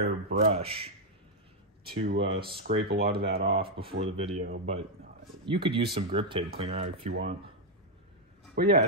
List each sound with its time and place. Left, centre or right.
0.0 s speech: right
0.6 s speech: centre
1.9 s speech: right
3.4 s speech: centre
8.5 s speech: right